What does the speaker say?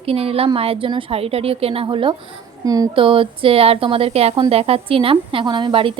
কিনে নিলাম, মায়ের জন্য শাড়ি টাড়িও কেনা হলো। তো হচ্ছে আর তোমাদেরকে এখন দেখাচ্ছি না, এখন আমি বাড়িতে।